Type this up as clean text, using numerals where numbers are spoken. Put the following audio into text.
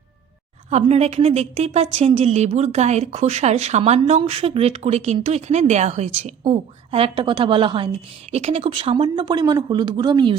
আপনারা এখানে দেখতেই পাচ্ছেন যে লেবুর গায়ের খোসার সামান্য অংশ গ্রেট করে কিন্তু এখানে দেয়া হয়েছে। ও, আর একটা কথা বলা হয়নি, এখানে খুব সামান্য পরিমাণ হলুদ গুঁড়ো আমি ইউজ।